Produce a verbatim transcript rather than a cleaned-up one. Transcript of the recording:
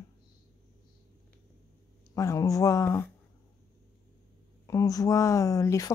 Voilà, on voit, on voit les forces.